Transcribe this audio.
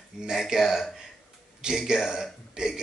Mega, giga, big.